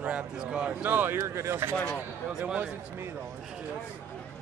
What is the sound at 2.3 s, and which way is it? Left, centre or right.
Speech, centre.